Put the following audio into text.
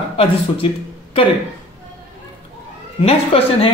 अधिसूचित करे। Next question है।